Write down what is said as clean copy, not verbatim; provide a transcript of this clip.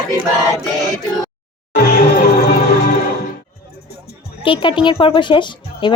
Cake কাটিংয়ের পর্ব শেষ। এবার।